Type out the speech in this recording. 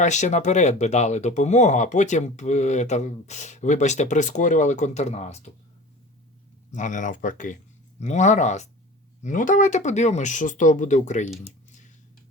Краще наперед би дали допомогу, а потім, та, вибачте, прискорювали контрнаступ. А не навпаки. Ну, гаразд. Ну, давайте подивимось, що з того буде Україні.